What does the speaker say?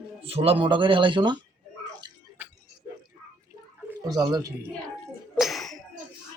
ছোলা মোটা করে হেলাইছো না? ও জানলে ঠিক।